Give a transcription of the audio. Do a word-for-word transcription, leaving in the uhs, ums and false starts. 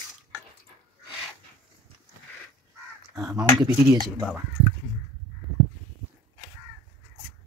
হ্যাঁ, মামাকে পেটি দিয়েছে বাবা।